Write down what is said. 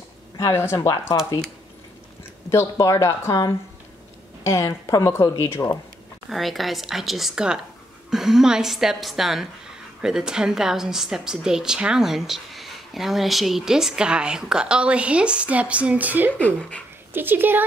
I'm having some black coffee. BuiltBar.com and promo code GeechGirl. All right, guys, I just got my steps done for the 10,000 steps a day challenge. And I want to show you this guy who got all of his steps in too. Did you get all